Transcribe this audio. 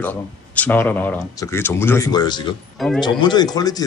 나와라 나와라. 저 그게 전문적인 거예요 지금? 아, 뭐. 전문적인 퀄리티.